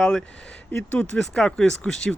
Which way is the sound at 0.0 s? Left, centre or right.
Centre.